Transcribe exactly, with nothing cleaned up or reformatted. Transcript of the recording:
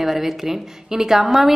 வரவேற்கிறேன். இன்னைக்கு அம்மாவின்.